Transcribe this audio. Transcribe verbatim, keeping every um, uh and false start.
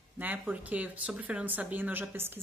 Né? Porque sobre o Fernando Sabino eu já pesquisei.